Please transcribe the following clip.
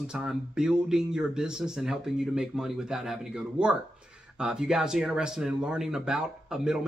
Time building your business and helping you to make money without having to go to work. If you guys are interested in learning about a middleman